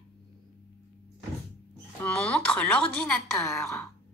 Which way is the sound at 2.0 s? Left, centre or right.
Centre.